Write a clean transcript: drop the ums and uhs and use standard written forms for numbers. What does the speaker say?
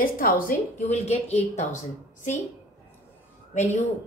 This 1000, you will get 8000. See, when you